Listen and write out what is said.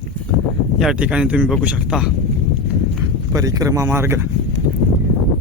या ठिकाणी तुम्ही बघू शकता परिक्रमा मार्ग.